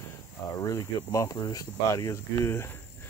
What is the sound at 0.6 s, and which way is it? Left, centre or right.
Speech, left.